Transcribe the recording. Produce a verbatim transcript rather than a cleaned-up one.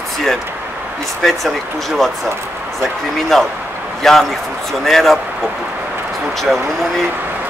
I specijalnih tužilaca za kriminal javnih funkcionera, poput slučaja u Rumuniji.